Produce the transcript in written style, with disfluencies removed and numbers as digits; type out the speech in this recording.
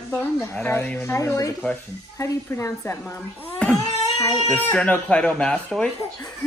Bone? I don't even remember the question. How do you pronounce that, Mom? The sternocleidomastoid?